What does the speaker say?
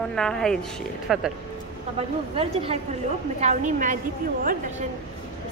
لنا هاي الشيء، تفضل. طبعا هو Virgin Hyperloop متعاونين مع DP World عشان.